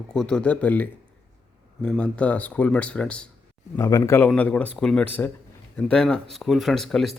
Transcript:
కూతురుదే పెళ్ళి. మేమంతా school mates friends. నా వెనకాల ఉన్నది కూడా స్కూల్ మేట్సే. ఎంతైనా స్కూల్ ఫ్రెండ్స్ కలిస్తే.